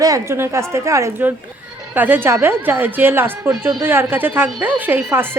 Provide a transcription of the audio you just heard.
একজনের কাছ থেকে আরেকজন কাছে যাবে, যে লাস্ট পর্যন্ত যার কাছে থাকবে সেই ফার্স্ট।